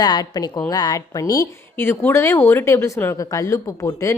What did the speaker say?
Add பண்ணிக்கோங்க. Add பண்ணி இது கூடவே 1 டேபிள் ஸ்பூன் அளவுக்கு கல்லுப்பு போட்டு.